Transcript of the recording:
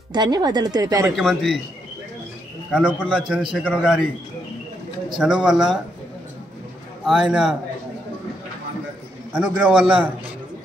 ధన్యవాదాలు తెలిపారు. ముఖ్యమంత్రి కల్వకుంట్ల చంద్రశేఖరరావు గారి సెలవు వల్ల, ఆయన అనుగ్రహం వల్ల.